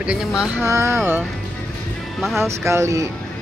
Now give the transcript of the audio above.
Harganya mahal, mahal sekali.